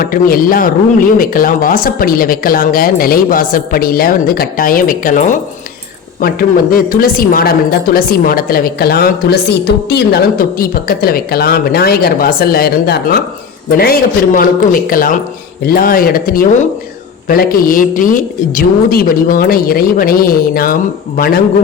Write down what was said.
மற்றும் எல்லா ரூம்லேயும் வைக்கலாம். வாசப்படியில் வைக்கலாங்க. நிலை வாசப்படியில் வந்து கட்டாயம் வைக்கணும். மற்றும் வந்து துளசி மாடம் இருந்தால் துளசி மாடத்தில் வைக்கலாம். துளசி தொட்டி இருந்தாலும் தொட்டி பக்கத்தில் வைக்கலாம். விநாயகர் வாசலில் இருந்தார்னா விநாயகர் பெருமானுக்கும் வைக்கலாம். எல்லா இடத்துலையும் விளக்கை ஏற்றி ஜோதி வடிவான இறைவனை நாம் வணங்கும்.